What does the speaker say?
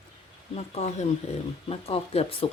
มะกอเหิมๆ มะกอเกือบสุก